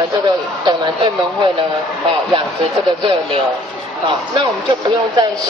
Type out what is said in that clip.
这个斗南镇农会呢，养殖这个肉牛，那我们就不用再。